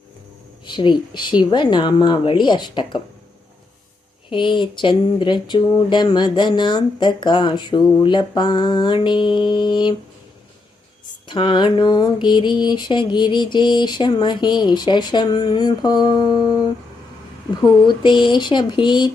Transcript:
Shri Shivanamavali Ashtakam. हे चन्द्रचूडमदनान्तकाशूलपाणे स्थाणो गिरीश गिरिजेश महेश शम्भो भूतेश.